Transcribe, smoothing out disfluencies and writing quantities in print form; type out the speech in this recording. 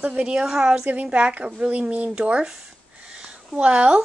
The video how I was giving back a really mean dwarf. Well,